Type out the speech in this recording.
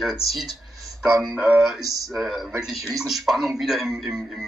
zieht, dann ist wirklich Riesenspannung wieder im